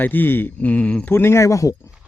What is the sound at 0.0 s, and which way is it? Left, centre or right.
Speech, left.